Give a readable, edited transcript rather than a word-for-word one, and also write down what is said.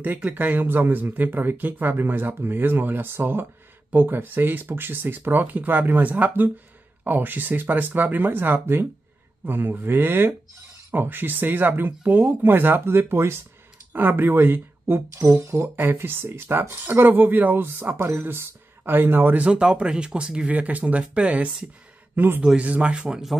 Tem que clicar em ambos ao mesmo tempo para ver quem que vai abrir mais rápido mesmo. Olha só, Poco F6, Poco X6 Pro, quem que vai abrir mais rápido? Ó, o X6 parece que vai abrir mais rápido, hein? Vamos ver. Ó, o X6 abriu um pouco mais rápido, depois abriu aí o Poco F6, tá? Agora eu vou virar os aparelhos aí na horizontal para a gente conseguir ver a questão do FPS nos dois smartphones. Vamos